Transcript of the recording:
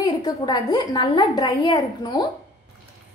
இருக்கக்கூடாது, நல்லா ட்ரையாக இருக்கணும்.